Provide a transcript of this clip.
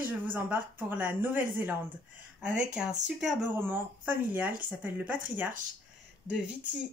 Je vous embarque pour la Nouvelle-Zélande avec un superbe roman familial qui s'appelle Le Patriarche de Viti